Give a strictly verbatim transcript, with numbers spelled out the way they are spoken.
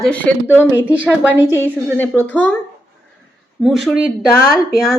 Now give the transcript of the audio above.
সেদ্ধ মেথি শাক বানিয়েছি এই সিজনে প্রথম, মুসুরির ডাল, পেঁয়াজ।